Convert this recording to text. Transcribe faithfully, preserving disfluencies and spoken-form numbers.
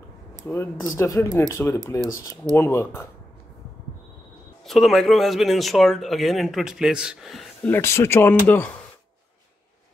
So this definitely needs to be replaced. Won't work. So the microwave has been installed again into its place. Let's switch on the